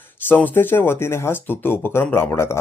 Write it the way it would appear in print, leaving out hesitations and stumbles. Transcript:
संस्थेच्या वतीने हा स्तुत्य उपक्रम राबवण्यात आला.